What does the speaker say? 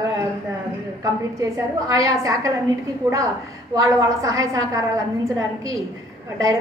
Complete చేశారు. ఆయా శాఖలన్నిటికీ కూడా వాళ్ళ వాళ్ళ సహాయ సహకారాలు అందించడానికి.